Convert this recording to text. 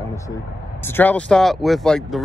Honestly. It's a travel stop with like the